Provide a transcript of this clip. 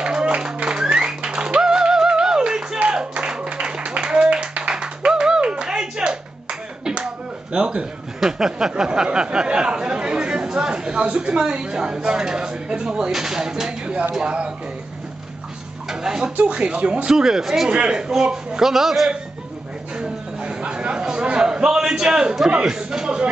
Liedje! Eentje! Welke? Nou, zoek er maar eentje uit. We hebben nog wel even tijd, hè? Ja, oké. Wat toegift, jongens. Toegift. Toegift, kom op. Kan dat? Nog een liedje!